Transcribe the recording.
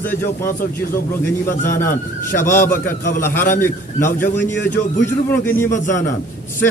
ٲسۍزیو پانٛژو چیٖزو برونٛہہ غنیٖمت زانان، شبابک قبل ہرمک، نوجوٲنی ٲسۍزیو بُجرٕ برونٛہہ غنیٖمت زانان۔